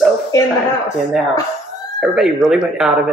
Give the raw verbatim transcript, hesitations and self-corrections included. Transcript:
So In the house. In the house. Everybody really went out of it.